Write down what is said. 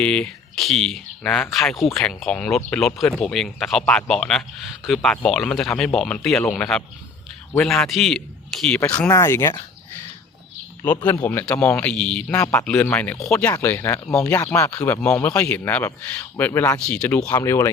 ขี่นะค่ายคู่แข่งของรถเป็นรถเพื่อนผมเอง แต่เขาปาดเบาะนะ คือปาดเบาะแล้วมันจะทำให้เบาะมันเตี้ยลงนะครับ เวลาที่ขี่ไปข้างหน้าอย่างเงี้ย รถเพื่อนผมเนี่ยจะมองไอ้หน้าปัดเรือนไมล์เนี่ยโคตรยากเลยนะ มองยากมากคือแบบมองไม่ค่อยเห็นนะแบบเวลาขี่จะดูความเร็วอะไร